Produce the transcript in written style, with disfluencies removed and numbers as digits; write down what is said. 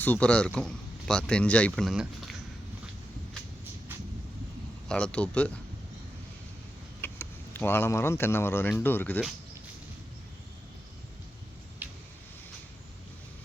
சூப்பராக இருக்கும். பார்த்து என்ஜாய் பண்ணுங்கள். வாழைத்தோப்பு, வாழை மரம், தென்னை மரம் ரெண்டும் இருக்குது.